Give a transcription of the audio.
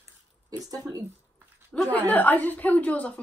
It's definitely Look, I just peeled yours off.